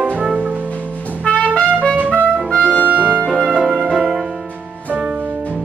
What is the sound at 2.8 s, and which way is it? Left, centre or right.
Music, right.